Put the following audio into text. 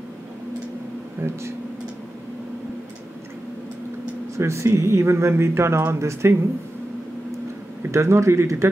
H. So you see, even when we turn on this thing, it does not really detect.